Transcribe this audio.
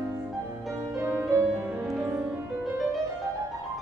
(no speech)